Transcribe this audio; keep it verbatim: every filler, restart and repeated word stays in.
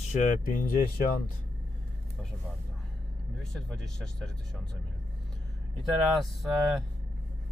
pięćdziesiąt. Proszę bardzo. dwieście dwadzieścia cztery tysiące mil. I teraz e,